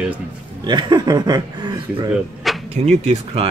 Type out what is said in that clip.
Yeah. She's good. Can you describe?